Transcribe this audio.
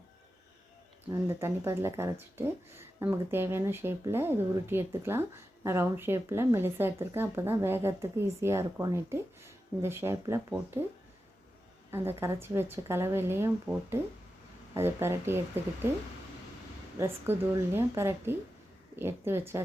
அந்த தண்ணி பதத்தில் கரைச்சிட்டு நமக்கு தேவையான ஷேப்பில் இது உருட்டி எடுத்துக்கலாம். நான் ரவுண்ட் ஷேப்பில் மெலிசாக எடுத்துருக்கேன். அப்போ தான் வேகறதுக்கு ஈஸியாக இருக்கும்னுட்டு இந்த ஷேப்பில் போட்டு அந்த கரைச்சி வச்ச கலவையிலையும் போட்டு அதை பரட்டி எடுத்துக்கிட்டு ரஸ்க்கு தூள்லேயும் பரட்டி எடுத்து வச்சா.